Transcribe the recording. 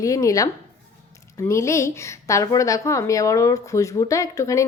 নিলাম। নিলেই তারপরে দেখো আমি আবার ওর খুশবুটা একটুখানি।